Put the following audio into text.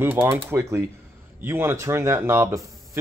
Move on quickly. You want to turn that knob to